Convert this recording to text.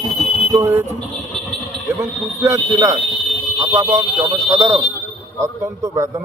দুঃখিত হয়েছি এবং কুচবিহার জেলার আপামর জনসাধারণ অত্যন্ত বেদনা।